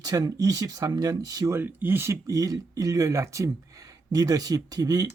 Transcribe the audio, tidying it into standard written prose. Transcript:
2023년 10월 22일 일요일 아침 리더십 TV.